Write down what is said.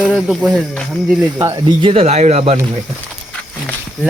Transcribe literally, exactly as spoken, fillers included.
તો પછી સમજી લેજો. ડીજે તો લાઈવ લાવવાનું હોય.